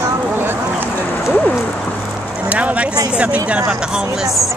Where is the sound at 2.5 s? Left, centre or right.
Centre.